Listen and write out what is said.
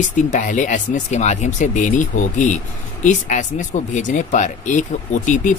दिन पहले SMS के माध्यम से देनी होगी। इस SMS को भेजने पर एक OTP।